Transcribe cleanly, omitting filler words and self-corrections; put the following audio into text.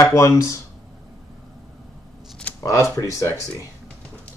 Ones. Well, that's pretty sexy.